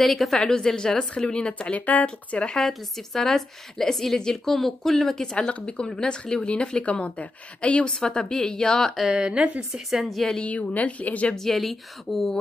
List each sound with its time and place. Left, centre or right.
0.0 s a woman's voice: centre; by 2.0 s left
2.0 s a woman's voice: centre
2.6 s a woman's voice: centre
5.2 s a woman's voice: centre
7.9 s a woman's voice: centre
9.1 s a woman's voice: centre
10.0 s speech: centre
10.4 s a woman's voice: left
11.3 s speech: centre